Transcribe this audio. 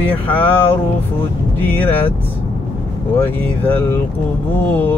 البحار فجرت وإذا القبور.